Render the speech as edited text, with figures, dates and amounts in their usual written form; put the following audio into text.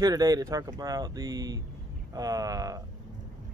Here today to talk about the